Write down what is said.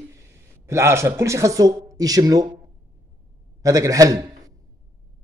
في العاشر، كلشي خاصو يشملو هذاك الحل.